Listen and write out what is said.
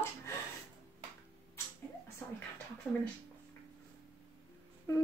Sorry, I can't talk for a minute.